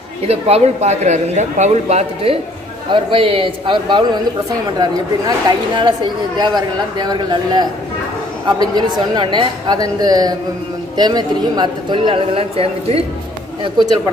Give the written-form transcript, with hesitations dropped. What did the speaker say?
இதை பவுல் பார்க்குறாரு. இந்த பவுல் பார்த்துட்டு அவர் போய் அவர் பவுல் வந்து பிரசங்கம் பண்ணுறாரு. எப்படின்னா, கையினால் செய்த தேவர்கள்லாம் தேவர்கள் அல்ல அப்படின்னு சொல்லி சொன்னோடனே அதை இந்த தேமேத்திரியும் மற்ற தொழிலாளர்கள்லாம் சேர்ந்துட்டு கூச்சல்.